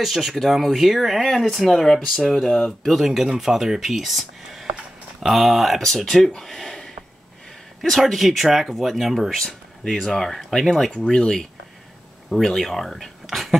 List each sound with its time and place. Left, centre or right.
0.0 s speech: centre
3.0 s speech: centre
8.0 s speech: centre